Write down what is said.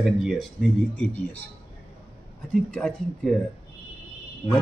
7 years, maybe 8 years. I think when